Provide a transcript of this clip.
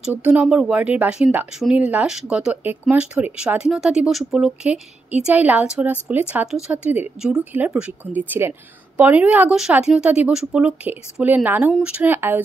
14 নম্বর ওয়ার্ডের বাসিন্দা সুনীল দাস গত এক মাস ধরে স্বাধীনতা দিবস উপলক্ষে ইচাই লালছড়া স্কুলে ছাত্রছাত্রীদের জুডো খেলার প্রশিক্ষণ দিচ্ছিলেন। 15ই আগস্ট স্বাধীনতা দিবস উপলক্ষে স্কুলের নানা অনুষ্ঠানের আয়োজন।